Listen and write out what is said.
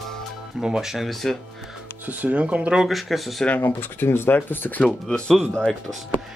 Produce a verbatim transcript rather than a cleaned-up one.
Nu va, šiandien visi susirinkom draugiškai, susirenkom paskutinius daiktus, tiksliau visus daiktus.